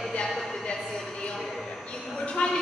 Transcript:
Did that seal the deal? Yeah. We're trying to